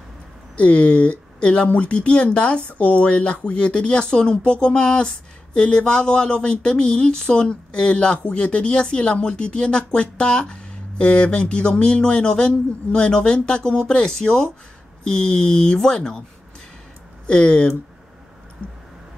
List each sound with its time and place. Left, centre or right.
0.6 s speech: left
1.7 s speech: left
2.0 s speech: left
17.3 s speech: left